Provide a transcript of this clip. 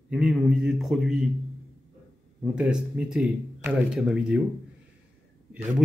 Aimez mon idée de produit, mon test, mettez un like à ma vidéo et abonnez-vous.